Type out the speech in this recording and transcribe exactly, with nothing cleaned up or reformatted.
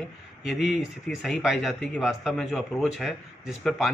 यदि स्थिति सही पाई जाती है कि वास्तव में जो अप्रोच है जिस पर पानी।